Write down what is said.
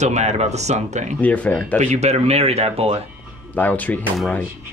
Still mad about the son thing. You're fair. But you better marry that boy. I will treat him right.